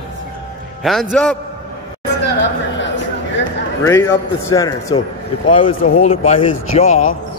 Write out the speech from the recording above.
Hands up. Right up the center. So if I was to hold it by his jaw,